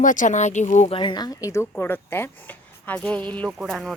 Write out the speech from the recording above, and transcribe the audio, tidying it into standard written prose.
ಚೆನ್ನಾಗಿ ಹೂಗಳನ್ನ ಇದು ಕೊಡುತ್ತೆ. ಹಾಗೆ ಇಲ್ಲೂ ಕೂಡ ನೋಡಿ.